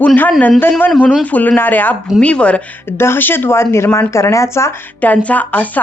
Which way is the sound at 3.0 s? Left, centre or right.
Left.